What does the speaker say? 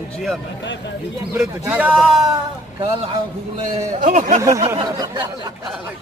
Youtuberada. Kaa lacag kugu leeyahay.